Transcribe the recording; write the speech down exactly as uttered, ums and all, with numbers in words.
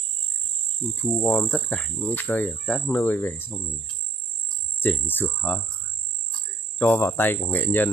Thu gom tất cả những cái cây ở các nơi về xong rồi chỉnh sửa cho vào tay của nghệ nhân.